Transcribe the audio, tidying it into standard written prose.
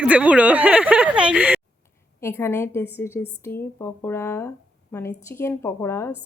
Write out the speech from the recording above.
পুরো। এখানে tasty tasty pakora, মানে চিকেন পকোড়া।